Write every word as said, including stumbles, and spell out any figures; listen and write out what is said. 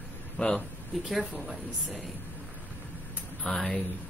Well, Be careful what you say. I.